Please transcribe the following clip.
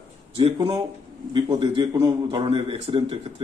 যে কোনো বিপদে, যে কোনো ধরনের অ্যাক্সিডেন্টের ক্ষেত্রে।